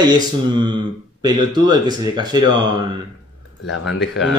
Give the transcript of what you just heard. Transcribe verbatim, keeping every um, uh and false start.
Y es un pelotudo al que se le cayeron Las bandejas.